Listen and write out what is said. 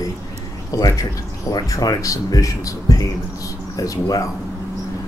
Electronic submissions of payments as well.